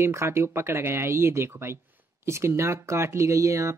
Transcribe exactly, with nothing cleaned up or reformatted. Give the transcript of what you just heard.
खाते हुए पकड़ा गया है। ये देखो भाई, इसकी नाक काट ली गई है यहाँ।